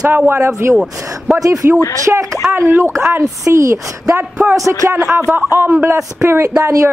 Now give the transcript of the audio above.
Or what have you. But if you check and look and see, that person can have a humbler spirit than.